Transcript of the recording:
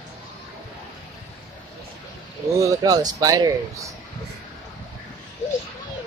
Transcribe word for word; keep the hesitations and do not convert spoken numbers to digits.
Ooh, look at all the spiders.